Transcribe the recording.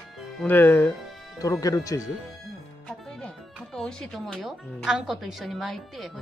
ほんで、とろけるチーズ。うん、買っといでん。本当美味しいと思うよ。あんこと一緒に巻いて。